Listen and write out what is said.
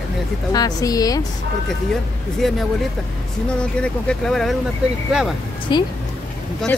Necesita uno. Así es. Porque si yo decía mi abuelita, si uno no tiene con qué clavar, a ver una piedra y clava. Sí. Entonces,